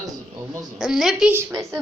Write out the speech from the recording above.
Olmaz mı? Ne pişmesi?